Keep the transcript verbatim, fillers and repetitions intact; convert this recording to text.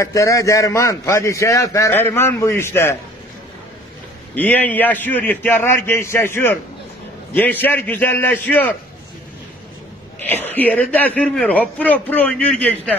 Dertlere derman, padişaha ferman bu işte. Yiyen yaşıyor, ihtiyarlar gençleşiyor. Gençler güzelleşiyor. Yerinde durmuyor, hopur hopur oynuyor gençler.